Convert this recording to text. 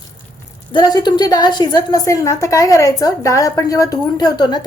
जर अशी तुमची डाळ शिजत नसेल ना तर काय करायचं, डाळ आपण जेव्हा धुवून ठेवतो ना.